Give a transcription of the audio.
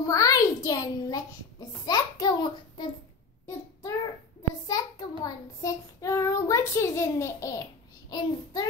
Mine's getting late. The second one said there are witches in the air. And the third.